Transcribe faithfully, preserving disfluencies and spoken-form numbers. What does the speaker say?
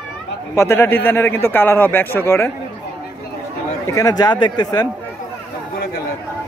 প্রত্যেকটা ডিজাইনের কিন্তু কালার হবে একশো করে। এখানে যা দেখতেছেন।